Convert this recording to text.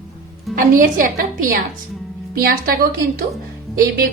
আর নিয়েছি একটা পেঁয়াজ। পেঁয়াজটাকেও কিন্তু এই।